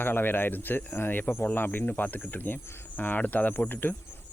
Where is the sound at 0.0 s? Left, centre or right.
Left.